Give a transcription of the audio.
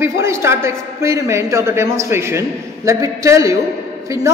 Before I start the experiment or the demonstration, let me tell you,